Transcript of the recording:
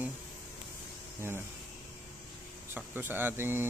Yan. Sakto sa ating